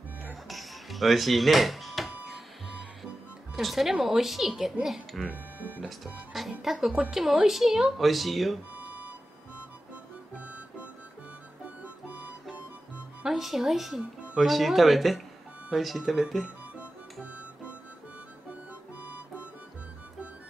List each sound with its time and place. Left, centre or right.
0.3 s music: centre
3.5 s speech: centre
5.3 s music: right
5.9 s speech: centre
8.7 s a sound: right
11.6 s music: right
13.2 s speech: centre
19.0 s music: right